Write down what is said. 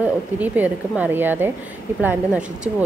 ഒത്തിരി പേർക്കും അറിയാതെ ഈ പ്ലാന്റ് നശിച്ചു.